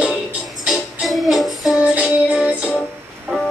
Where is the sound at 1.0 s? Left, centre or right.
Centre.